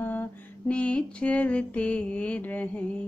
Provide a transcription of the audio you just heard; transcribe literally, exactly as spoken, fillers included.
चलते रहेंगे।